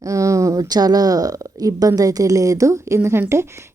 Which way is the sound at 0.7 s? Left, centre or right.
Right.